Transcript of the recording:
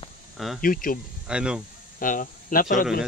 Huh? YouTube. I know. Napanood mo.